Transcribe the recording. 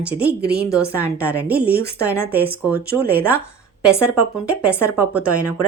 మంచిది. గ్రీన్ దోశ అంటారండి. లీవ్స్తో అయినా చేసుకోవచ్చు, లేదా పెసరపప్పు ఉంటే పెసరపప్పుతో అయినా కూడా.